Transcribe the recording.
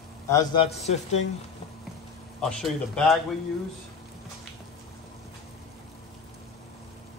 As that's sifting, I'll show you the bag we use.